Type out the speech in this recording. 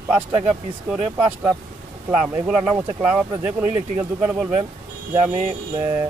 5 টাকা পিস করে 5টা ক্লাম, এগুলোর নাম হচ্ছে ক্লাম। আপনি যে কোনো ইলেকট্রিক্যাল দোকানে বলবেন যে আমি